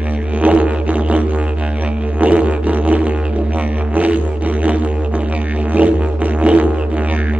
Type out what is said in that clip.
(no speech)